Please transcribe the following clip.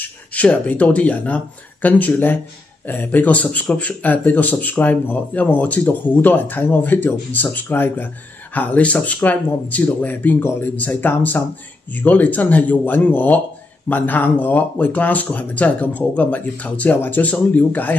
share 俾多啲人啦。跟住咧，俾個 subscription，俾個 subscribe 我，因為我知道好多人睇我 video 唔 subscribe 嘅嚇。你 subscribe 我唔知道你係邊個，你唔使擔心。如果你真係要揾我問下我，喂， Glasgow 係咪真係咁好嘅物業投資啊？或者想了解。